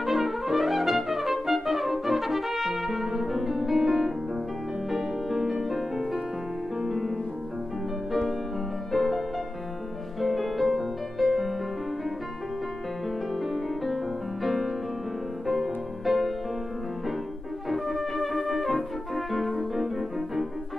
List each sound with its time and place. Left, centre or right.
0.0 s trumpet: centre
4.9 s music: centre
8.1 s music: centre
10.2 s music: centre
14.4 s music: centre
17.6 s music: centre
19.5 s music: centre